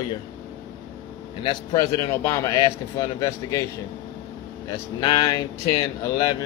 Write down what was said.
And that's President Obama asking for an investigation. That's 9, 10, 11.